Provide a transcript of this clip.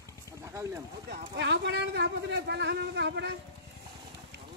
ঢাকা দিলাম। হাপাড়া।